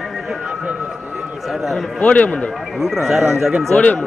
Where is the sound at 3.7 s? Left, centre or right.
Left.